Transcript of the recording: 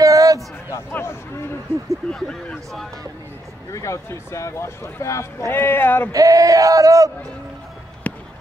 Here we go, 2-7. Watch the fastball. Hey, Adam. Hey, Adam.